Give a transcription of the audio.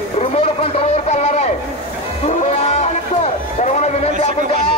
Remote कंट्रोलवर चालणार आहे. कृपया सर्वांना विनंती, आपण त्या.